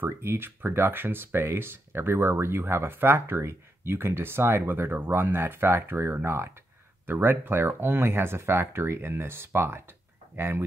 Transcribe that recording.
For each production space, everywhere where you have a factory, you can decide whether to run that factory or not. The red player only has a factory in this spot, and we